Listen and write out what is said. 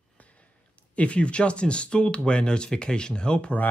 If you've just installed the Wear Notification Helper